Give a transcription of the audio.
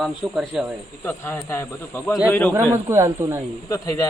આમ શું કરશે હવે? એ તો થાય થાય બધું, ભગવાન જોઈ રહ્યો. પ્રોગ્રામ જ કોઈ હાલતું નહીં. એ તો થઈ જાય.